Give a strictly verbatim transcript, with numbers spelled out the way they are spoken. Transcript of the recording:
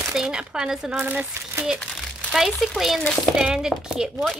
Seen a Planners Anonymous kit. Basically, in the standard kit, what